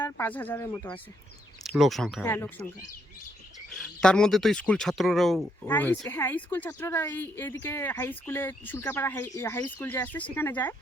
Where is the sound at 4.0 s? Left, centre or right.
Centre.